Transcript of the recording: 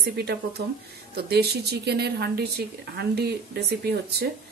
রেসিপিটা প্রথম। তো দেশি চিকেনের হান্ডি রেসিপি হচ্ছে।